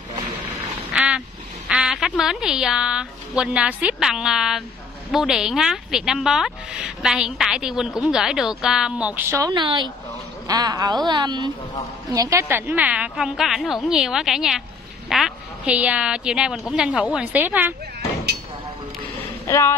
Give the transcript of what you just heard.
Khách mến thì Quỳnh ship bằng bưu điện ha, Vietnam Post. Và hiện tại thì Quỳnh cũng gửi được một số nơi ở những cái tỉnh mà không có ảnh hưởng nhiều á cả nhà. Đó, thì chiều nay Quỳnh cũng tranh thủ Quỳnh ship ha. Rồi.